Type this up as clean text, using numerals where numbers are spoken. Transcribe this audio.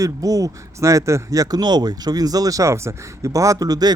Був, знаєте, як новий, щоб він залишався. І багато людей.